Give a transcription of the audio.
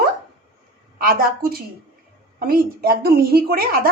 আদা কুচি, আমি একদম মিহি করে আদা।